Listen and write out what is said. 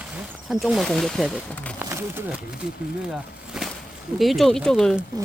한쪽만 공격해야 될 것 같아. 이걸 들어야 돼. 이게 들려야. 이게 이쪽을.